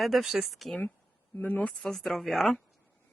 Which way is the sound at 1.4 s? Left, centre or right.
Left.